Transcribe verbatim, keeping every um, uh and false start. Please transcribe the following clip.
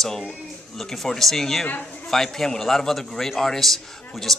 So looking forward to seeing you five p m with a lot of other great artists who just